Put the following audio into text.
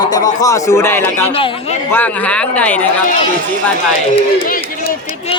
แต่ว่าข้อสู้ได้แล้วก็ ว่างหางได้นะครับที่สีบ้านไป